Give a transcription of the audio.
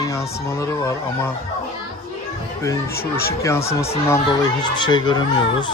Yansımaları var ama şu ışık yansımasından dolayı hiçbir şey göremiyoruz.